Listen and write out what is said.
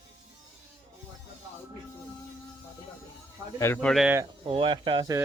এরপরে ও একটা আছে।